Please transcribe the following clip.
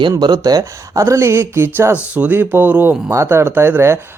ಏನು ಬರುತ್ತೆ, ಅದರಲ್ಲಿ ಕಿಚ್ಚ ಸುದೀಪ್ ಅವರು ಮಾತಾಡ್ತಾ ಇದ್ರೆ.